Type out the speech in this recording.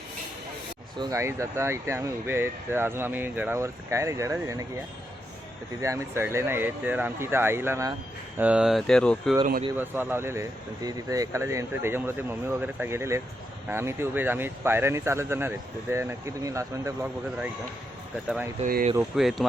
So guys, आता इथे आम्ही उभे आहेत, तर अजून आम्ही गडावर, काय रे, गडाच आहे ना की या, तर तिथे आम्ही चढले नाही आहेत. तर आमची इथं आईला ना ते रोपवेवरमध्ये बसवा लावलेले आहे, पण ती तिथे एकालाच एंट्री, त्याच्यामुळे ते मम्मी वगैरे गेलेले आहेत. आम्ही ते उभे आहेत, आम्ही पायऱ्यांनी चालत जाणार आहेत. तर ते नक्की तुम्ही लास्टपर्यंत ब्लॉग बघत राहा एकदम. तर चला, इथे रोपवे आहे तुम्हाला.